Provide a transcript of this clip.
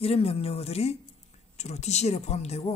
이런 명령어들이 주로 DCL에 포함되고.